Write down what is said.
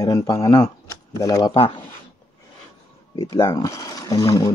Meron pang ano, dalawa pa. Wait lang. Kanyang ulo.